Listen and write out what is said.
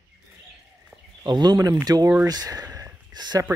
Aluminum doors, separate.